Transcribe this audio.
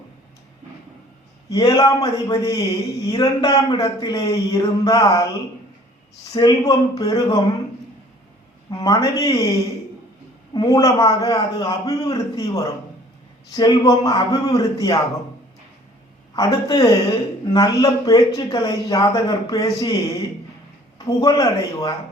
ஏழாம் அதிபதி இரண்டாம் இடத்திலே இருந்தால் செல்வம் பெருகும், மனைவி மூலமாக அது அபிவிருத்தி வரும், செல்வம் அபிவிருத்தியாகும். அடுத்து நல்ல பேச்சுக்களை ஜாதகர் பேசி புகழடைவார்.